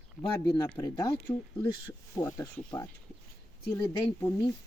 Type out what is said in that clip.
Бабі на придачу лиш поташу пачку. Цілий день по місту.